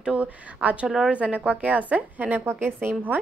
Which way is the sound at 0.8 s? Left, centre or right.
Centre.